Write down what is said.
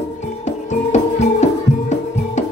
(no speech)